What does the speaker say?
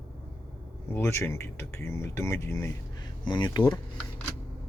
Величенький такий мультимедійний монітор.